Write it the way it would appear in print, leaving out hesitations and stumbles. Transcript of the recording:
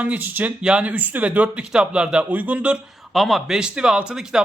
Başlangıç için yani üçlü ve dörtlü kitaplarda uygundur. Ama beşli ve altılı kitap.